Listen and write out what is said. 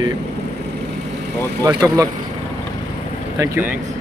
Best of luck, thank you. Thanks.